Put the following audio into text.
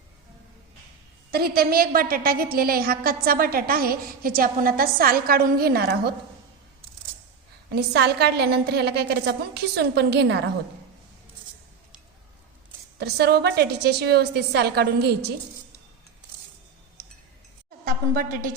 तर इथे मी एक बटाटा घेतलेला आहे, हा कच्चा बटाटा आहे. ह्याची आपण आता साल काढून घेणार आहोत आणि साल काढल्यानंतर ह्याला काय करायचं, आपण खिसून पण घेणार आहोत. तर सर्व बटाट्याची अशी व्यवस्थित साल काढून घ्यायची. आता आपण बटाट्याची